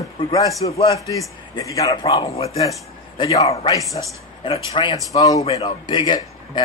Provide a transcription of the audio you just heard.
Progressive lefties, if you got a problem with this, then you're a racist and a transphobe and a bigot.